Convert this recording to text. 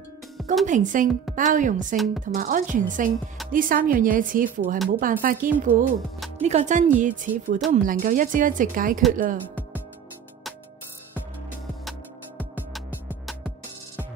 公平性、包容性同埋安全性呢三樣嘢似乎係冇辦法兼顧，呢個爭議似乎都唔能夠一朝一夕解決啦。